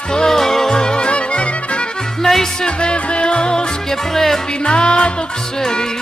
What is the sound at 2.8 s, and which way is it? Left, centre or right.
Music, left.